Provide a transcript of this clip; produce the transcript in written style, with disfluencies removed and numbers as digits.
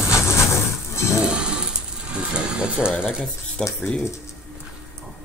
Ooh. He's like, that's all right. I got some stuff for you.